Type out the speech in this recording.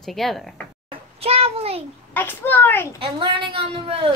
Together. Traveling, exploring, and learning on the road.